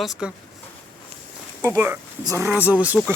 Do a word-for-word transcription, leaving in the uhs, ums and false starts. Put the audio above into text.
Ласка. Опа, зараза висока.